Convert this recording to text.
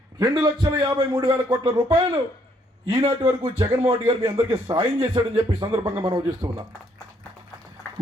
2,53,000 కోట్ల రూపాయలు ఈనాటి వరకు జగన్మోహన్ రెడ్డి గారు మీ అందరికీ సాయం చేశాడని చెప్పి సందర్భంగా మనం చేస్తూ ఉన్నాం.